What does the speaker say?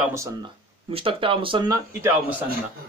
آو مثنیٰ، مشتق تہِ آو مثنیٰ، یہِ تہِ آو مثنیٰ۔